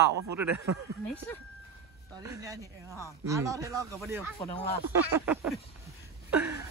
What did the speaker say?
我扶着点。没事。到底年轻人哈，俺老腿老胳膊的不能了。